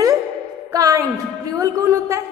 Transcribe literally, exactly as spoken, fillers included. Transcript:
Kind. Cruel कौन होता है?